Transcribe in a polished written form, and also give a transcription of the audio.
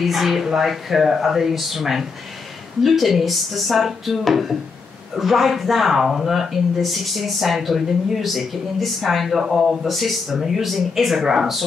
Easy like other instrument. Lutenists started to write down in the 16th century the music in this kind of system using hexagrams. So